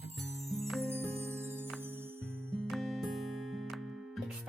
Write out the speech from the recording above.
Next.